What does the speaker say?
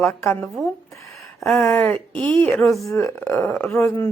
Канву і.